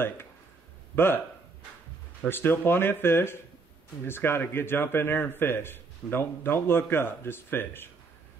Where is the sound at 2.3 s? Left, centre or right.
Left.